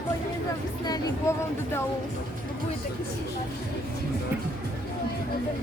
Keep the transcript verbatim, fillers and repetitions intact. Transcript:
Bo nie zawisnęli głową do dołu, bo były takie silne.